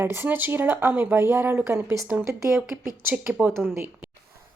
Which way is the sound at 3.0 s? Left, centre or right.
Right.